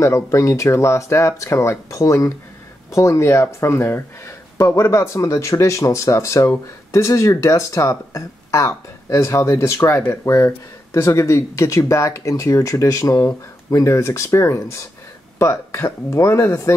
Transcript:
That'll bring you to your last app. It's kind of like pulling the app from there. But what about some of the traditional stuff? So this is your desktop app, is how they describe it, where this will get you back into your traditional Windows experience. But one of the